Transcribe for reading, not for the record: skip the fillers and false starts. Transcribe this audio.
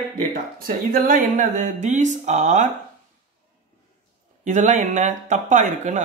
Data. So இதெல்லாம் என்னது? These are, இதெல்லாம் என்ன தப்பாக இருக்குன்னு.